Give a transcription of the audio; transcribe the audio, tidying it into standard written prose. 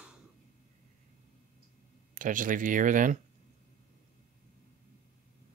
Should I just leave you here then?